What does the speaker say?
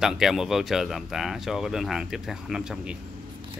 Tặng kèm một voucher giảm giá cho các đơn hàng tiếp theo 500.000.